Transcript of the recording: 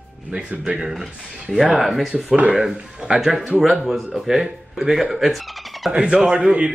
Makes it bigger. Yeah, it makes you fuller. And I drank 2 Red Bulls, okay? It's hard to eat.